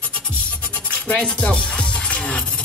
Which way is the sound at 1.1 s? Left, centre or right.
Left.